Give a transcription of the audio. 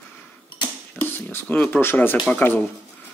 Сейчас я скрою. В прошлый раз я показывал.